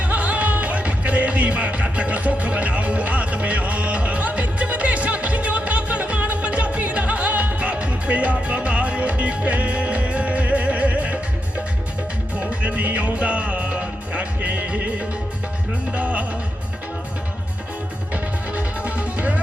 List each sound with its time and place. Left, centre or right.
0.0 s music: right
18.1 s music: right